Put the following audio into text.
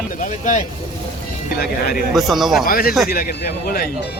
299.